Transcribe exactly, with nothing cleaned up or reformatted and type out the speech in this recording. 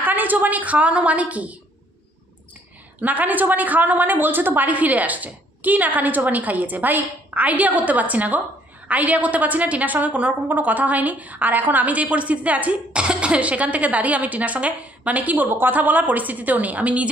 নাকানি চোবানি খাওয়ানো মানে কি? নাকানি চোবানি খাওয়ানো মানে বলছে তো বাড়ি ফিরে আসছে। কি নাকানি চোবানি খাইয়েছে ভাই? আইডিয়া করতে পারছি না গো, আইডিয়া করতে পারছি না। টিনার সঙ্গে কোনো রকম কোনো কথা হয়নি। আর এখন আমি যেই পরিস্থিতিতে আছি সেখান থেকে দাঁড়িয়ে আমি টিনার সঙ্গে মানে কি বলবো, কথা বলার পরিস্থিতিতেও নেই। আমি নিজে।